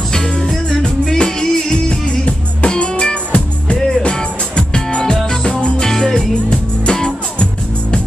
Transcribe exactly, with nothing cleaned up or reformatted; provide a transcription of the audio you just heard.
Listen to me. Yeah, I got something to say.